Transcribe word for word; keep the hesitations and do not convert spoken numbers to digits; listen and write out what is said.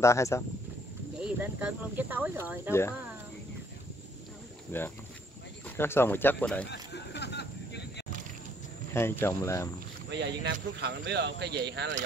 Ta hay sao? Vậy thì lên cân luôn chứ tối rồi đâu Dạ. có. Dạ. Cắt xong rồi chắc qua đây. Hai chồng làm. Bây giờ Việt Nam Phước Thần biết không? Cái gì hả là.